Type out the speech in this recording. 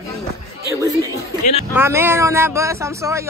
It was me. And my man on that bus, I'm sorry.